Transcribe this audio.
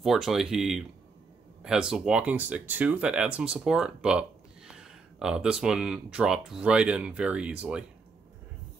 Fortunately, he has the walking stick too that adds some support, but this one dropped right in very easily.